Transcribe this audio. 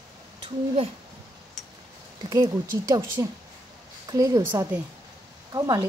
ထူးပဲတကယ်ကိုကြည်တောက်ရှင်းကလေးတွေကိုစားတဲ့ကောင်းပါလေ။